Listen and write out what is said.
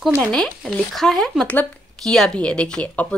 को मैंने लिखा है, मतलब किया भी है। देखिए।